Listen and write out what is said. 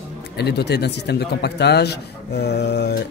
Elle est dotée d'un système de compactage.